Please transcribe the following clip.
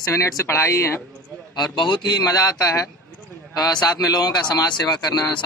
7-8 से पढ़ाई है और बहुत ही मज़ा आता है। साथ में लोगों का समाज सेवा करना।